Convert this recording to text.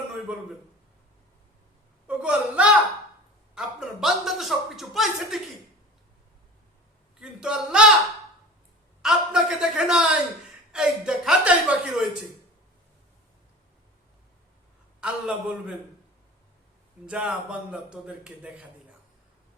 নবী বলবেন, ওগো আল্লাহ, আপনার বান্দা তো সবকিছু পাইছে ঠিকই, কিন্তু আল্লাহ আপনাকে দেখে নাই, এই দেখাটাই বাকি রয়েছে। আল্লাহ বলবেন, যা বান্দা তোদেরকে দেখা দিলাম।